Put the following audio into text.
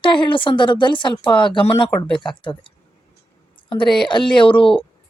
ಹೇಳೋ ಸಂದರ್ಭದಲ್ಲಿ ಸ್ವಲ್ಪ ಗಮನ ಕೊಡಬೇಕಾಗ್ತದೆ. ಅಂದರೆ ಅಲ್ಲಿ ಅವರು.